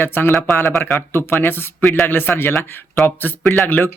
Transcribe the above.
चांगला पळाला बरं का. तुफानी असं स्पीड लागलं सर्जाला, टॉपचं स्पीड लागलं.